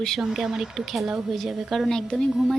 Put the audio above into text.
সঙ্গে আমার একটু খেলাও হয়ে যাবে, কারণ একদমই ঘুমা।